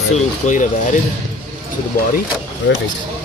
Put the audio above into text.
Little cleat I've added to the body. Perfect.